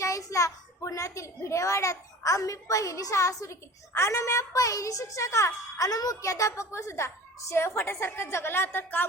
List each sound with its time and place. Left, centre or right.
0.0 s a child's voice: left
5.7 s a woman's voice: left